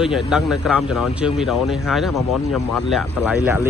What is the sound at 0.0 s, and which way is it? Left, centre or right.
Speech, centre.